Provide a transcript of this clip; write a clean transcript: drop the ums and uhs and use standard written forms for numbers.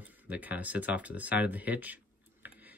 That kind of sits off to the side of the hitch.